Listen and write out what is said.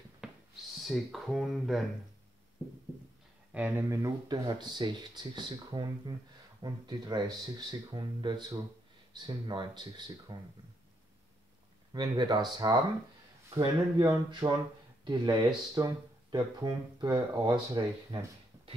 Sekunden. Eine Minute hat 60 Sekunden und die 30 Sekunden dazu sind 90 Sekunden. Wenn wir das haben, können wir uns schon die Leistung der Pumpe ausrechnen.